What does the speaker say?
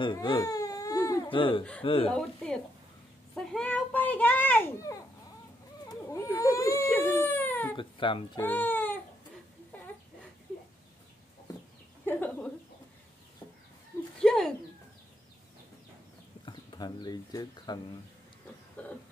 អឺអឺអឺ លោតទៀតសាហាវពេកហើយ ទៅតាមជើង ជើង បានលេងជើងខឹង។